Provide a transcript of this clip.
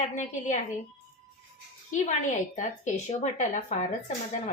आज्ञा केली आहे. ही वाणी ऐकताच केशव भट्टाला फारच समाधान.